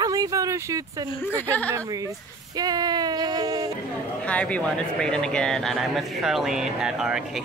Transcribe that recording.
Family photo shoots and for good memories. Yay! Hi everyone, it's Brayden again, and I'm with Charlene at our K.